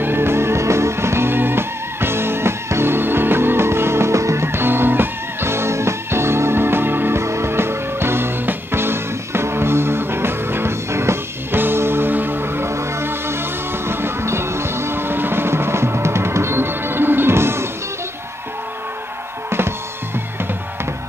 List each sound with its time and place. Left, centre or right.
0.0 s music: right